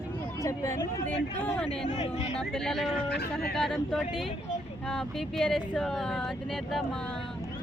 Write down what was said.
చెప్పాను. దీంతో నేను నా పిల్లల సహకారంతో పీపీఆర్ఎస్ అధినేత మా